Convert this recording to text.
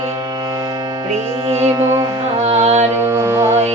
প্রেম হার হয়।